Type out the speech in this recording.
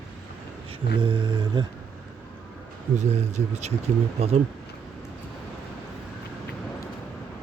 Şöyle güzelce bir çekim yapalım.